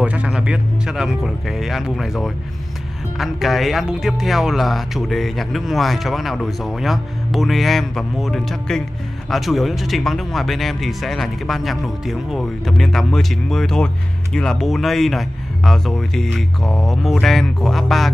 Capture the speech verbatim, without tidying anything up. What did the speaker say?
Chắc chắn là biết chất âm của cái album này rồi. Ăn cái album tiếp theo là chủ đề nhạc nước ngoài cho bác nào đổi gió nhá, Boney M và Modern Talking. À, chủ yếu những chương trình băng nước ngoài bên em thì sẽ là những cái ban nhạc nổi tiếng hồi thập niên tám mươi chín mươi thôi, như là Boney này, à, rồi thì có Modern, có ABBA.